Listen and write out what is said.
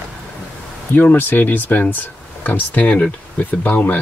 Your Mercedes-Benz comes standard with the